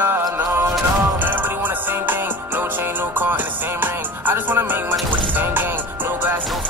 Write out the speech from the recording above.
No, no. Everybody want the same thing. No chain, no car, in the same ring. I just wanna make money with the same gang. No glass, no.